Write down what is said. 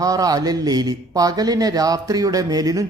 അലൽ ലൈലി, പകലിനെ രാത്രിയുടെ മേലിലും.